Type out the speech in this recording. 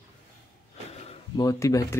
बहुत ही बेहतरीन।